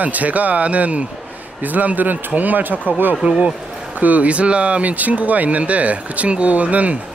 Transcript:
제가 아는 이슬람들은 정말 착하고요. 그리고 그 이슬람인 친구가 있는데 그 친구는